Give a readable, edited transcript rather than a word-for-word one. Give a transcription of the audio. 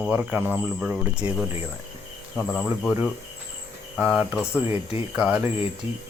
വർക്കാണ് നമ്മളിപ്പോൾ ഇവിടെ ചെയ്തുകൊണ്ടിരിക്കുന്നത്. കണ്ടോ, നമ്മളിപ്പോൾ ഒരു ഡ്രസ്സ് കയറ്റി കാല് കയറ്റി.